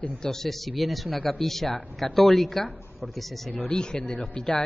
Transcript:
Entonces, si bien es una capilla católica, porque ese es el origen del hospital,